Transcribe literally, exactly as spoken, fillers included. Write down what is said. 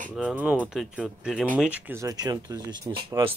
Да, ну вот эти вот перемычки зачем-то здесь неспроста.